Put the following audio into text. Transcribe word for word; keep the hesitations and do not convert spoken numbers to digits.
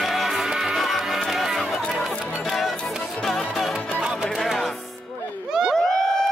Yeah.